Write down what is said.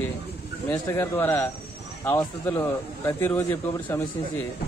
Minister గారి ద్వారా ఆ వసతులు ప్రతిరోజు ఎప్పటికప్పుడు సమీక్షించి.